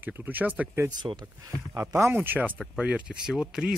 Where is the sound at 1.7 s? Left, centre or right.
Right.